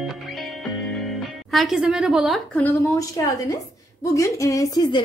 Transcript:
Herkese merhabalar, kanalıma hoş geldiniz. Bugün sizlere